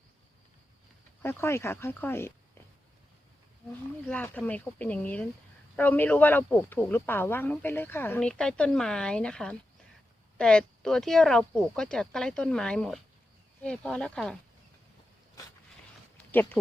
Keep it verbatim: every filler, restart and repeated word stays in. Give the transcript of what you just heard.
ค่อยๆค่ะ ค่อยๆโอ้ยรากทำไมเขาเป็นอย่างนี้ เราไม่รู้ว่าเราปลูกถูกหรือเปล่าวางลงไปเลยค่ะ ตรงนี้ใกล้ต้นไม้นะคะ แต่ตัวที่เราปลูกก็จะใกล้ต้นไม้หมดโอเคพอแล้วค่ะ เก็บถุง